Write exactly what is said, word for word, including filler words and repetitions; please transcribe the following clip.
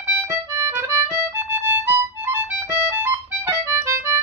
(no speech)